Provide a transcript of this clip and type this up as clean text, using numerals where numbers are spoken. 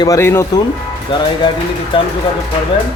একেবারেই নতুন। যারা এই গাড়িটি নিতে চান, যোগাযোগ করবেন।